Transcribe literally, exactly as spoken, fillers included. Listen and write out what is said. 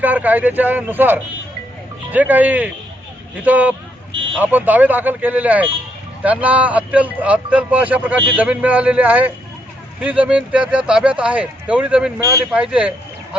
कायद्याच्या नुसार जे काही इथं आपण दावे दाखल केलेले आहेत, त्यांना अत्यल्प अत्यल्प अशा प्रकारची जमीन मिळालेली आहे. ती जमीन त्या त्या ताब्यात आहे, तेवढी जमीन मिळाली पाहिजे.